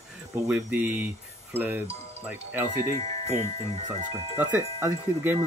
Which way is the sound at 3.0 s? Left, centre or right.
Right.